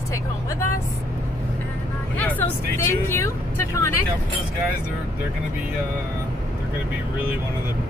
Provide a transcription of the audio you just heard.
Take home with us. And yeah, so thank you, Taconic. Look out for those guys. They're gonna be really one of the